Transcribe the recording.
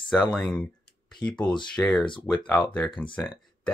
Selling people's shares without their consent.